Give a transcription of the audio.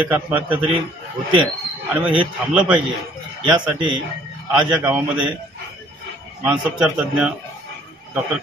एक आत्महत्या तरी होते आणि मग हे थांबलं पाहिजे. यासाठी आज या गावामध्ये मानसोपचार तज्ज्ञ डॉक्टर.